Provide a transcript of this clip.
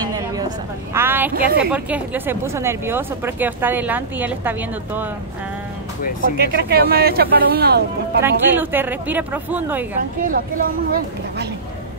Nerviosa. Ah, es que ya sé por qué se puso nervioso, porque está adelante y él está viendo todo. Ah. Pues, ¿por qué crees que yo me he hecho para un lado? Pues, tranquilo, usted respire profundo, oiga. Tranquilo, aquí lo vamos a ver. Grabale.